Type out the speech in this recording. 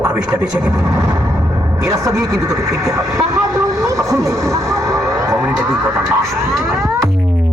আবেশটা বেঁচে গেল। এ রাস্তা দিয়ে কিন্তু তোকে ফিরতে হবে। তখন দেখবি কমিউনিটি তুই কটা লাশ ফেলতে পারে।